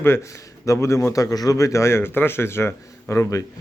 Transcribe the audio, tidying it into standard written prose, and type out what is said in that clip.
Да будемо також робити, а як же, треба щось вже робити.